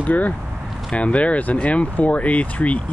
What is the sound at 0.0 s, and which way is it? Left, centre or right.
Speech, left.